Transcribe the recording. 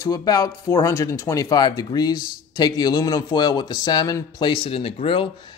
To about 425 degrees. Take the aluminum foil with the salmon, place it in the grill.